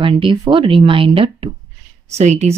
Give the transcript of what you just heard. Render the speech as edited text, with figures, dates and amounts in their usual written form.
24, remainder 2. So it is